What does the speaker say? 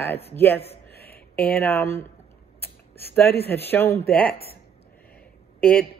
Yes. And studies have shown that it